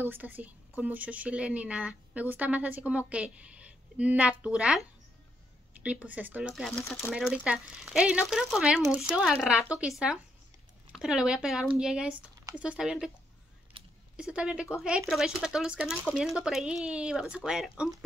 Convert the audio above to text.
Gusta así, con mucho chile ni nada. Me gusta más así como que natural. Y pues esto es lo que vamos a comer ahorita. Ey, no creo comer mucho, al rato quizá. Pero le voy a pegar un llegue a esto. Esto está bien rico. Esto está bien rico. Hey, provecho para todos los que andan comiendo por ahí. Vamos a comer un